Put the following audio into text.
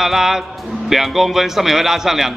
拉2公分，上面会拉上2。